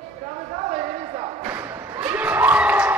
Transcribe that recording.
Gramy dalej, Eliza!